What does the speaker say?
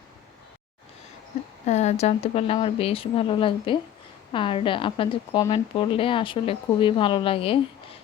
জানতে পারলে আমার বেশ ভালো লাগবে। আর আপনাদের কমেন্ট পড়লে আসলে খুবই ভালো লাগে।